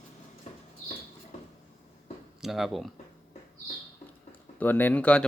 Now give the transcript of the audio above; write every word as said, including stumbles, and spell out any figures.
นะครับผม ตัวเน้นก็จะ